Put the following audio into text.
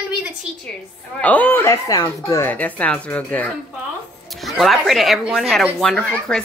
Be the teachers. Oh, that sounds good. That sounds real good. Well, I pray that everyone had a wonderful Christmas.